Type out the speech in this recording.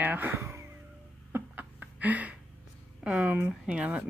Now. Hang on, let